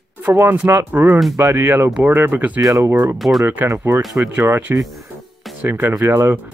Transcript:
For once, not ruined by the yellow border, because the yellow border kind of works with Jirachi. Same kind of yellow.